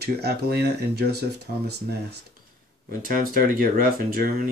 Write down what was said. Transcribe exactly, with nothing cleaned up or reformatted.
To Apollonia and Joseph Thomas Nast. When times started to get rough in Germany.